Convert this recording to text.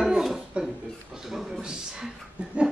Я сейчас Таню посоветую.